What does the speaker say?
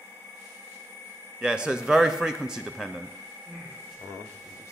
Yeah, so it's very frequency dependent.